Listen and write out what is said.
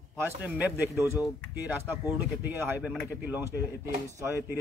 First map ଦେଖି ଦେଉଛୁ କି ରାସ୍ତା କେଉଁଠୁ କେତିକି ହାଇୱେ, ମାନେ କେତିକି ଲଙ୍ଗ, ଏତିକି 130।